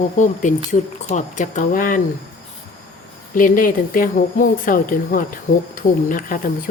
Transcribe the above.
พรหมเป็นชุดครอบจักรวาล เล่นได้ตั้งแต่6 โมงเช้าจนฮอด6 ทุ่มนะคะท่านผู้ชม